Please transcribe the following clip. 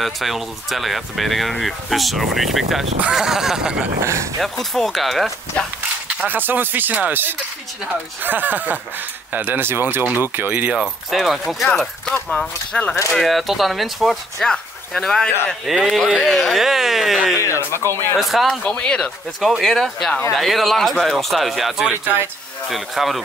200 op de teller hebt, dan ben je er in een uur. Dus over een uurtje ben ik thuis. Je hebt goed voor elkaar, hè? Ja. Hij gaat zo met fietsje naar huis. Met fietsje naar huis. Ja, Dennis die woont hier om de hoek, joh. Ideaal. Stefan, ik vond het gezellig. Ja, top man. Was gezellig, hè? Hey, tot aan de windsport. Ja, januari weer. Hey, hey. We komen eerder. Let's gaan. We komen eerder. Let's go, eerder? Ja, ja, eerder langs bij ons thuis. Ja, tuurlijk, tuurlijk. Tuurlijk, gaan we doen.